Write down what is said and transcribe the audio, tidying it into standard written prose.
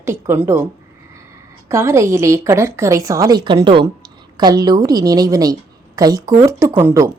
கொண்டோம். காரையிலே கடற்கரை சாலை கண்டோம். கல்லூரி நினைவினை கைகோர்த்து கொண்டோம்.